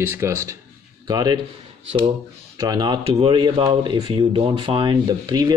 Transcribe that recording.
Discussed. Got it? So try not to worry about if you don't find the previous.